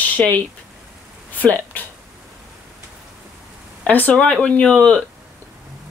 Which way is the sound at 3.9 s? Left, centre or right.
Left.